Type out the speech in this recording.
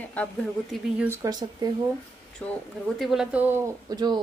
आप घरगुती भी यूज़ कर सकते हो। जो घरगुती बोला तो जो।